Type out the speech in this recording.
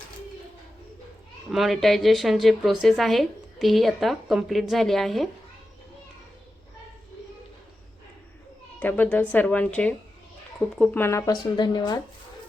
Monetisation जे process आहे तीही आता कंप्लीट झाली आहे. त्याबद्दल सर्वांचे खूप खूप मनापासून धन्यवाद.